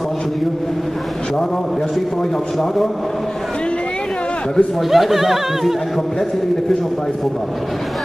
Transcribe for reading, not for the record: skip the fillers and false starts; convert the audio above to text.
Waren schon hier. Schlager, wer steht für euch auf Schlager? Helene! Da müssen wir euch leider sagen, wir sind ein komplett Helene Fischer freies Programm.